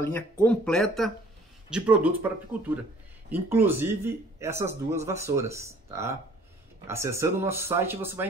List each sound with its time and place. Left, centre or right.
0.0 s speech: centre